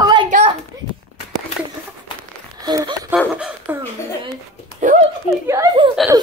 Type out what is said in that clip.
Oh my god! Oh my god!